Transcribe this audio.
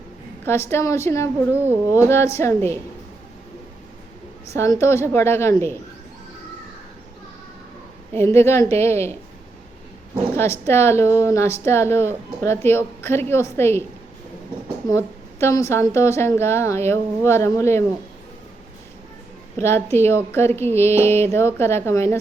కష్టం వచ్చినప్పుడు ఓదార్చండి, సంతోషపడకండి. ఎందుకంటే కష్టాలు నష్టాలు ప్రతి ఒక్కరికి వస్తాయి. మొత్తం సంతోషంగా ఎవ్వరము లేము. ప్రతి ఒక్కరికి ఏదో ఒక రకమైన.